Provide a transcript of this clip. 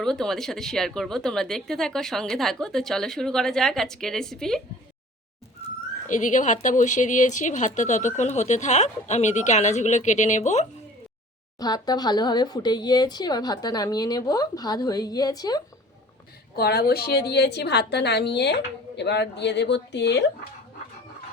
তোমাদের সাথে শেয়ার করব। তোমরা দেখতে থাকো, সঙ্গে থাকো। তো চলো শুরু করা যাক আজকের রেসিপি। এদিকে ভাতটা বসিয়ে দিয়েছি, ভাতটা ততক্ষণ হতে থাক, আমি এদিকে আনাজগুলো কেটে নেব। ভাতটা ভালোভাবে ফুটে গিয়েছে, এবার ভাতটা নামিয়ে নেব। ভাত হয়ে গিয়েছে। কড়া বসিয়ে দিয়েছি, ভাতটা নামিয়ে এবার দিয়ে দেব তেল।